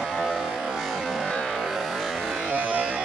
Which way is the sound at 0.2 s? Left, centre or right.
Centre.